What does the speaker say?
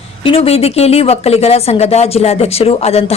ಇನ್ನು ವೇದಿಕೆಯಲ್ಲಿ ಒಕ್ಕಲಿಗರ ಸಂಘದ ಜಿಲ್ಲಾಧ್ಯಕ್ಷರು ಆದಂತಹ.